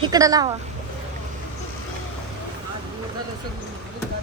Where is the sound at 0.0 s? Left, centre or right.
Centre.